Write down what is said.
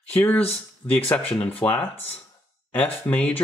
Here's the exception in flats. F major.